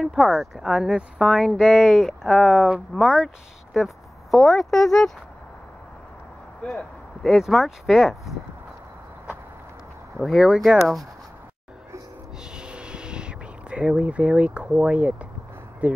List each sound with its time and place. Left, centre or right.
0.0 s speech: centre
2.0 s speech: centre
3.7 s speech: centre
6.6 s speech: left
7.2 s speech: centre
10.1 s speech: centre
12.5 s a sound: centre
15.8 s speech: right